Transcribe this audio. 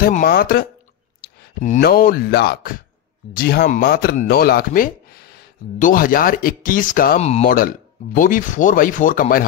है मात्र 9 लाख। जी हां, मात्र 9 लाख में 2021 का मॉडल, वो भी 4x4 combine.